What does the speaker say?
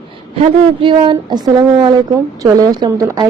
Hello everyone, আসসালামু আলাইকুম। চলে আসলাম নতুন।